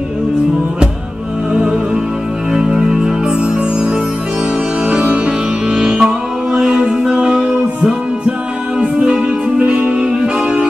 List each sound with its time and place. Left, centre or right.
1.5 s music: centre
5.0 s music: right